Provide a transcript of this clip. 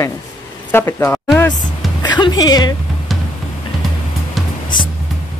Stop it, dog. Come here.